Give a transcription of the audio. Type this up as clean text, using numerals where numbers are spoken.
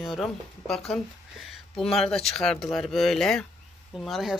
Bakın bunları da çıkardılar böyle. Bunları hep.